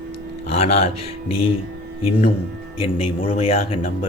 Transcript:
ஆனால் நீ இன்னும் என்னை முழுமையாக நம்ப.